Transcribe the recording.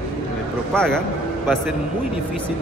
Propagan, va a ser muy difícil.